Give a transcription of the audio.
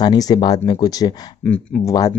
आसानी से बाद में